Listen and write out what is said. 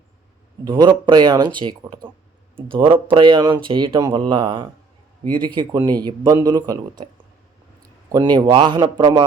దూర ప్రయాణం చేయకూడదు. దూర ప్రయాణం చేయటం వల్ల వీరికి కొన్ని ఇబ్బందులు కలుగుతాయి. కొన్ని వాహన.